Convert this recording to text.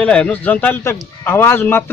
हेर्नुहोस्, जनताले त आवाज मात्रै।